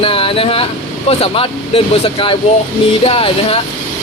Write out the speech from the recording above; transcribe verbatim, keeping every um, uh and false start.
นานะฮะ ก็สามารถเดินบนสกายวอล์กนี้ได้นะฮะ